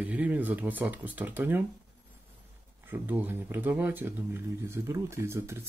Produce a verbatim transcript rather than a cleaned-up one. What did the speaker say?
Гривен за двадцатку стартанем, чтобы долго не продавать. Я думаю, люди заберут и за тридцать.